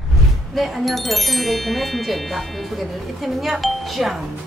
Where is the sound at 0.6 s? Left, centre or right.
Centre.